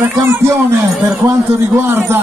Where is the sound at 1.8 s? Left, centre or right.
Right.